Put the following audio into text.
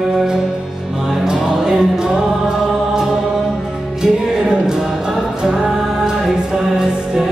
My all in all, here in the love of Christ I stand.